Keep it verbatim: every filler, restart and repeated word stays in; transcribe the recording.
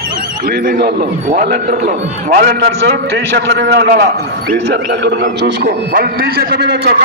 Cleaning వాళ్ళు, వాలంటీర్లు. Volunteers tea షర్ట్ల మీద ఉండాలా? టీ షర్ట్లు ఎక్కడ ఉన్నారు చూసుకో. వాళ్ళు టీ షర్ట్ల మీద. చొక్కా.